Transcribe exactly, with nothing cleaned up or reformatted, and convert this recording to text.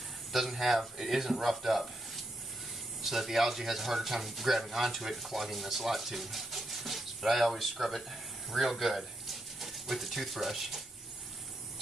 It doesn't have, it isn't roughed up, so that the algae has a harder time grabbing onto it and clogging the slot tube. But I always scrub it real good with the toothbrush.